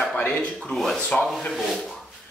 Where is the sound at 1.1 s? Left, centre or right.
Left.